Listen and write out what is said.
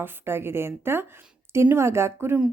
ಸಾಫ್ಟಾಗಿದೆ ಅಂತ. ತಿನ್ನುವಾಗ ಕುರುಮ್.